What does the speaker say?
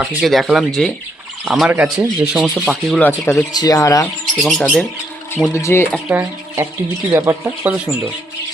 পাখিকে দেখালাম যে আমার কাছে যে সমস্ত পাখিগুলো আছে তাদের চেহারা এবং তাদের মধ্যে যে একটা অ্যাক্টিভিটি ব্যাপারটা কত সুন্দর।